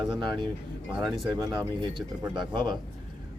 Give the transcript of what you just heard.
महाराजांना आणि महाराणी साहेबांना आम्ही हे चित्रपट दाखवावा.